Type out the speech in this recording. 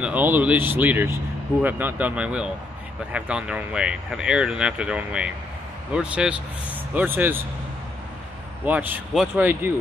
All the religious leaders who have not done my will, but have gone their own way, have erred and after their own way. Lord says, watch what I do.